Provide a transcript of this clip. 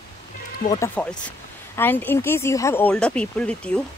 Waterfalls. And in case you have older people with you,